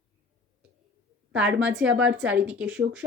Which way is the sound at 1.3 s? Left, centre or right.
Centre.